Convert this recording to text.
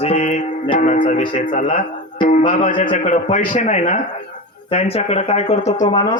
ज्ञानाचा विषय चालला. बाबा, ज्याच्याकडे पैसे नाही ना, त्यांच्याकडे काय करतो तो माणूस?